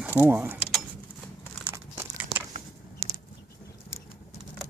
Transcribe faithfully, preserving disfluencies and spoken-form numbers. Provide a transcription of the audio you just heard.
Hold on.